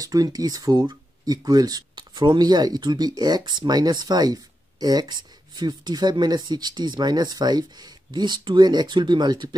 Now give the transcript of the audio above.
20 is 4 equals, from here it will be x minus 5, x 55 minus 60 is minus 5. This 2 and x will be multiplied.